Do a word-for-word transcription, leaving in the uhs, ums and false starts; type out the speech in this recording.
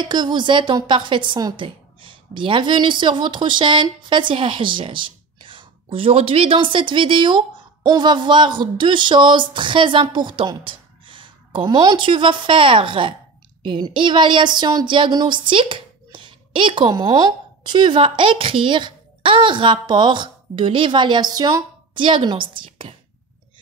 Que vous êtes en parfaite santé. Bienvenue sur votre chaîne Fatiha Hajjaj. Aujourd'hui, dans cette vidéo, on va voir deux choses très importantes. Comment tu vas faire une évaluation diagnostique et comment tu vas écrire un rapport de l'évaluation diagnostique.